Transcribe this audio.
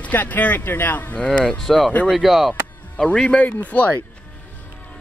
It's got character now. All right, so here we go. A remaiden flight.